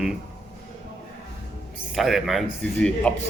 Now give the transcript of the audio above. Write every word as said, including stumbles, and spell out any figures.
Sadece ben sizi hapse.